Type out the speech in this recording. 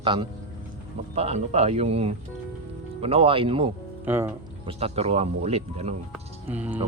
Magpaano ka, yung unawain mo. Oo. Basta turuan mo ulit, ganun.